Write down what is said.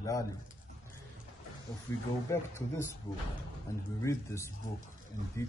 Hilali. If we go back to this book and we read this book in